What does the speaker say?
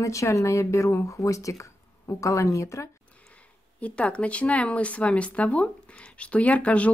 Начально я беру хвостик около метра. Итак, начинаем мы с вами с того, что ярко-желтый.